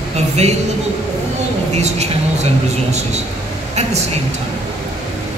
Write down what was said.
Available all of these channels and resources at the same time.